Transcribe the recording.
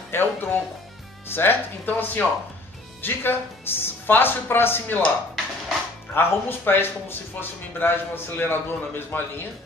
É o tronco, certo? Então assim, ó, dica fácil para assimilar. Arruma os pés como se fosse uma embreagem, um acelerador na mesma linha.